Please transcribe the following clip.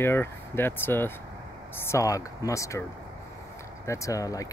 Here, that's a saag, mustard. That's like